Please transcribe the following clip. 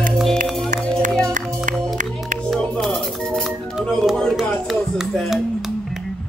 Show love. You know, the Word of God tells us that.